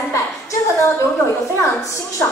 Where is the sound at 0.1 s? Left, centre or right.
Left.